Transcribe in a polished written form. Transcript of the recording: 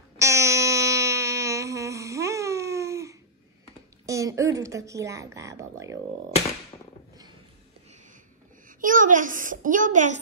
Én őrültek világába vagyok. Jobb lesz.